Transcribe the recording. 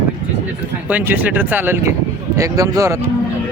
25 litre चालेल की, एकदम जोरात.